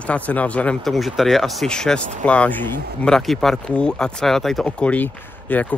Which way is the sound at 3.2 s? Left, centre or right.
Centre.